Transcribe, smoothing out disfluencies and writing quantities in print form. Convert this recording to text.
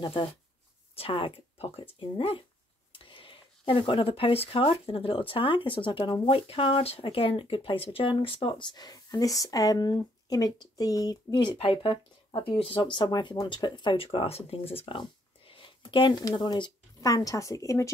Another tag pocket in there. Then we've got another postcard with another little tag. This one's I've done on white card. Again, good place for journaling spots. And this image, the music paper, I've used as somewhere if you want to put photographs and things as well. Again, another one of those fantastic images.